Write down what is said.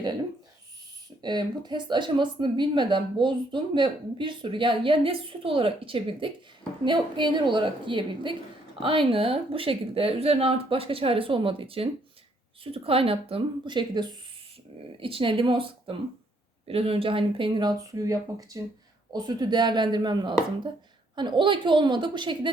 Gelelim. Bu test aşamasını bilmeden bozdum ve bir sürü, yani ya ne süt olarak içebildik ne peynir olarak yiyebildik. Aynı bu şekilde üzerine artık başka çaresi olmadığı için sütü kaynattım. Bu şekilde içine limon sıktım. Biraz önce hani peynir altı suyu yapmak için o sütü değerlendirmem lazımdı. Hani ola ki olmadı, bu şekilde.